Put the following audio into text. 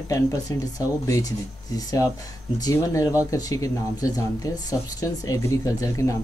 10% हिस्सा वो बेच दी, जिसे आप जीवन निर्वाह कृषि के नाम से जानते हैं, सब्सिस्टेंस एग्रीकल्चर के नाम।